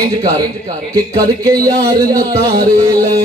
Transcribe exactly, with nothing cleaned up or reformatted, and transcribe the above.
इंज कर कि करके यार नतारे।